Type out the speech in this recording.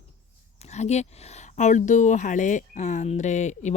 ಹಾಗೆ ಅವಳದು ಹಳೆ ಅಂದರೆ.